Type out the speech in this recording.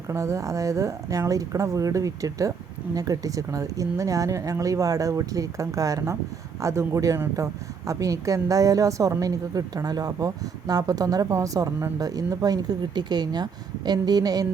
അതായത് ഞങ്ങളിരിക്കണ വീട് വിറ്റിട്ട് എന്നെ കെട്ടിച്ചിരിക്കണത്. ഇന്ന് ഞങ്ങൾ ഈ വാടക വീട്ടിലിരിക്കാൻ കാരണം അതും കൂടിയാണ് കേട്ടോ. അപ്പോൾ എനിക്ക് എന്തായാലും ആ സ്വർണ്ണം എനിക്ക് കിട്ടണമല്ലോ. അപ്പോൾ 41.5 പവൻ സ്വർണ്ണമുണ്ട്. ഇന്നിപ്പോൾ എനിക്ക് കിട്ടിക്കഴിഞ്ഞാൽ എന്തിന്?